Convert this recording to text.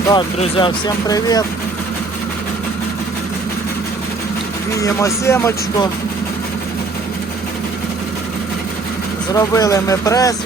Так, друзья, всем привет. Віємо семочку. Зробили ми прес.